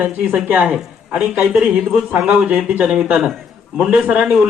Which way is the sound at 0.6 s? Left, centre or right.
Centre.